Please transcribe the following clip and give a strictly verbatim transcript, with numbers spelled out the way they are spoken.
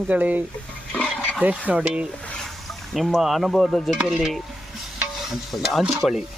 ತಿನ್ಕೊಳ್ಳಿ, taste ನೋಡಿ, ನಿಮ್ಮ ಅನುಭವದ ಜೊತೆಯಲ್ಲಿ ಹಂಚ್ಕೊಳ್ಳಿ. ಹಂಚ್ಕೊಳ್ಳಿ.